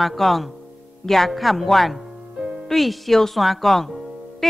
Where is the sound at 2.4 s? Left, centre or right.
Right.